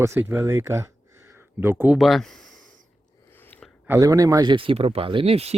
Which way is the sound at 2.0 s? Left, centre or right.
Centre.